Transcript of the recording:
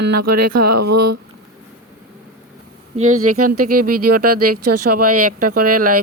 রান্না করে খাওয়াবো। যে যেখান থেকে ভিডিওটা দেখছো সবাই একটা করে লাইক।